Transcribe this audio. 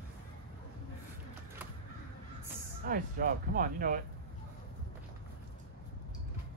Nice job. Come on, you know it.